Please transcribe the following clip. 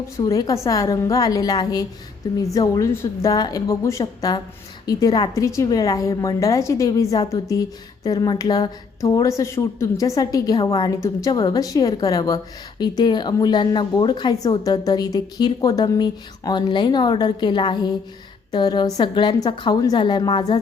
सुरेख असा रंग आलेला आहे. तुम्ही जवळून सुद्धा बघू शकता. इथे रात्रीची वेळ आहे, मंडळाची देवी जात होती, तर म्हटलं थोडंसं शूट तुमच्यासाठी घ्यावं आणि तुमच्याबरोबर शेअर करावं. इथे मुलांना गोड खायचं होतं, तर इथे खीर कोदम मी ऑनलाईन ऑर्डर केला आहे. तर सगळ्यांचा खाऊन झाला आहे, माझा.